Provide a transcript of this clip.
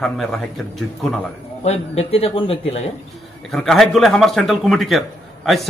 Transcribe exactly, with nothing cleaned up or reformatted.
में रहे के যোগ্য না লাগে। ওই ব্যক্তিটা কোন ব্যক্তি লাগে? এখানে কাহে গেলে আমার সেন্ট্রাল কমিটি के।